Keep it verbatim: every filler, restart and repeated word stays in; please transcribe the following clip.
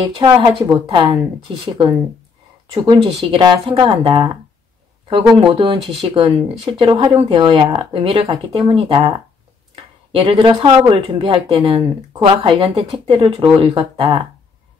체화하지 못한 지식은 죽은 지식이라 생각한다. 결국 모든 지식은 실제로 활용되어야 의미를 갖기 때문이다. 예를 들어 사업을 준비할 때는 그와 관련된 책들을 주로 읽었다.